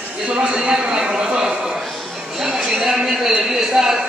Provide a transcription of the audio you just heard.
Y eso lo hace ya con la promotora. Generalmente debería estar.